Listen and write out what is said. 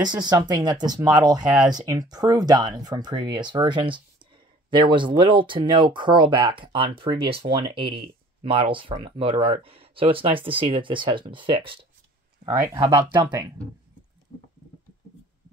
This is something that this model has improved on from previous versions. There was little to no curlback on previous 180 models from Motorart, so it's nice to see that this has been fixed. All right, how about dumping?